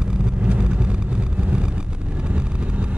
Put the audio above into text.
(no speech)